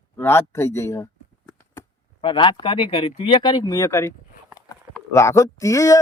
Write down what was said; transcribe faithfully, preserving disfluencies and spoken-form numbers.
રાત થઈ જઈ હે. પણ રાત કરી કરી તું એ કરી કે મેં એ કરી? રાખો તે.